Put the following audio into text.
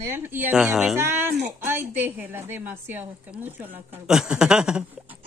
Y había veces, ah, no, ay, déjela demasiado, es que mucho la cargó.